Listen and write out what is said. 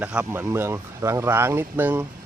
นะครับ เหมือนเมืองร้างๆนิดนึง